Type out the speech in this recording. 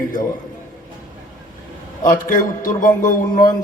যাওয়া। আজকে উত্তরবঙ্গ উন্নয়ন।